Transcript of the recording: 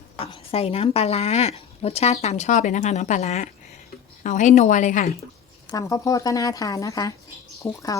ใส่น้ำปลาร้ารสชาติตามชอบเลยนะคะ น้ำปลาร้า เอาให้นัวเลยค่ะ ตำข้าวโพดก็น่าทานนะคะคลุกเคล้า